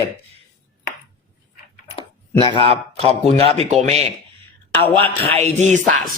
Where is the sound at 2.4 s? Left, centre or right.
Left.